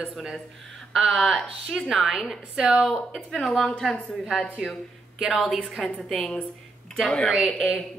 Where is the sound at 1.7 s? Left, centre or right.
Centre.